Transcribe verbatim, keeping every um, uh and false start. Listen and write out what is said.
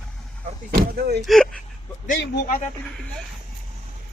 Artista ka daw eh. Hindi, yung buhok ata tinitingnan.